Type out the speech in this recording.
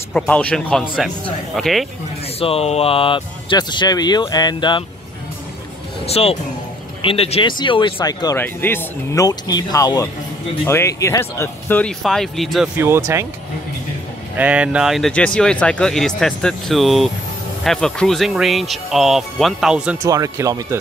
Propulsion concept. Okay, so just to share with you, and so in the JC08 cycle, right, this Note e-Power, okay, it has a 35-liter fuel tank, and in the JC08 cycle, it is tested to have a cruising range of 1,200 kilometers.